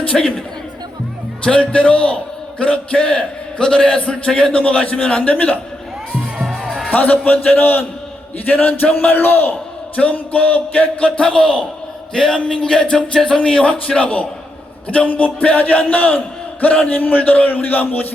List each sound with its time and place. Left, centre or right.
0.1 s music: centre
1.5 s a man's voice: left
6.4 s music: centre
6.9 s a man's voice: left
11.2 s music: centre
13.1 s a man's voice: centre; by 18.1 s left